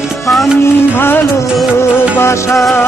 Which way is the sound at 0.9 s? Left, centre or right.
Left.